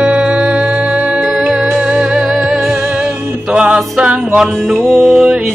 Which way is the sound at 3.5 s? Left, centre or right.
Centre.